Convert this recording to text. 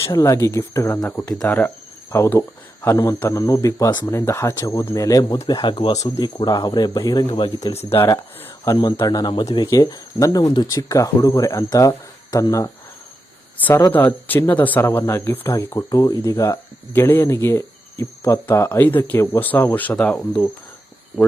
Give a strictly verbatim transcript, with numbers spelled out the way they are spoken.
Special ಆಗಿ ಗಿಫ್ಟ್ಗಳನ್ನು ಕೊಟ್ಟಿದ್ದಾರೆ. ಹೌದು, ಹನುಮಂತನನ್ನು ಬಿಗ್ ಬಾಸ್ ಮನೆಯಿಂದ ಆಚೆ ಹೋದ್ಮೇಲೆ ಮದುವೆ ಆಗುವ ಸುದ್ದಿ ಕೂಡ ಅವರೇ ಬಹಿರಂಗವಾಗಿ ತಿಳಿಸಿದ್ದಾರೆ. ಹನುಮಂತಣ್ಣನ ಮದುವೆಗೆ ನನ್ನ ಒಂದು ಚಿಕ್ಕ ಉಡುಗೊರೆ ಅಂತ ತನ್ನ ಸರದ ಚಿನ್ನದ ಸರವನ್ನ ಗಿಫ್ಟ್ ಆಗಿ ಕೊಟ್ಟು, ಇದೀಗ ಗೆಳೆಯನಿಗೆ ಇಪ್ಪತ್ತ ಐದಕ್ಕೆ ಹೊಸ ವರ್ಷದ ಒಂದು.